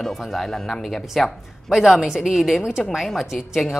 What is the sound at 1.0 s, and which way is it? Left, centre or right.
A woman's voice, centre.